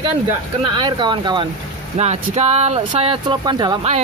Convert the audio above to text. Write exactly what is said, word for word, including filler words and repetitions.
Kan nggak kena air kawan-kawan. Nah, jika saya celupkan dalam air.